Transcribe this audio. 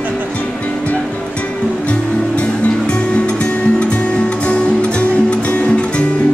(no speech)